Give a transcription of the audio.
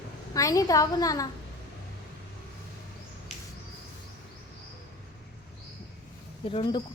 ఆయన్ని తాగు నాన్న. ఈ రెండు.